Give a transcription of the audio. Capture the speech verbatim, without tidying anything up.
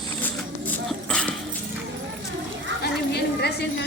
ನಿಮ್ಮ ಏನು ಡ್ರೆಸ್ ಏನು?